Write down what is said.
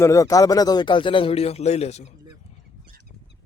જો કાલ બને તો કાલ ચેલેન્જ વિડીયો લઈ લેશું.